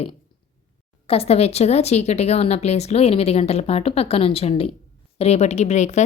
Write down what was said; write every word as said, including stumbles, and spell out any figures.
కాస్త వెచ్చగా చీకటిగా ఉన్న ప్లేస్లో ఎనిమిది గంటల పాటు పక్కన ఉంచండి. రేపటికి బ్రేక్ఫాస్ట్.